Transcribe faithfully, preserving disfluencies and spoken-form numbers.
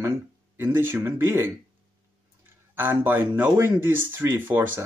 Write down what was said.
In the human being. And by knowing these three forces,